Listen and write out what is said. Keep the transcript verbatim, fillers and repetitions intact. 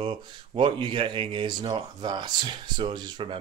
What you're getting is not that, so just remember.